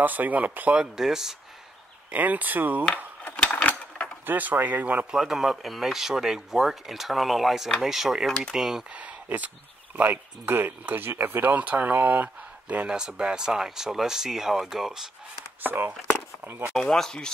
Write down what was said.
So you want to plug this into this right here. You want to plug them up and make sure they work and turn on the lights and make sure everything is like good, because if it don't turn on, then that's a bad sign. So let's see how it goes. So I'm going to, once you